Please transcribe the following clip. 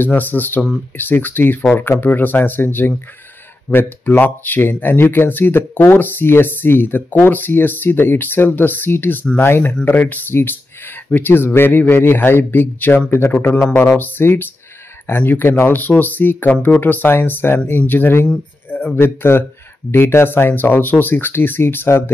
Business system 60 for computer science engineering with blockchain. And you can see the core CSE, the itself, the seat is 900 seats, which is very, very high, big jump in the total number of seats. And you can also see computer science and engineering with data science also 60 seats are there.